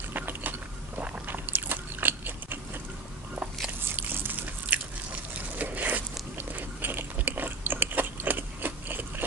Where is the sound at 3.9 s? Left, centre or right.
Right.